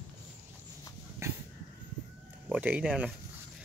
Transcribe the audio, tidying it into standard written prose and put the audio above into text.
Bộ chỉ đây nè.